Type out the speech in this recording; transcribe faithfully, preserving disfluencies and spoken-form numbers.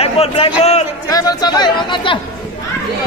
Black ball, black ball.